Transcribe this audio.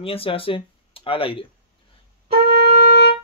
También se hace al aire.